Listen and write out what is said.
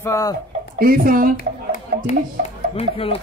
Eva, an dich.